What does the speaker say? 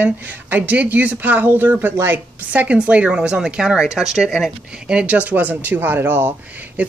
I did use a pot holder, but like seconds later when it was on the counter, I touched it and it just wasn't too hot at all.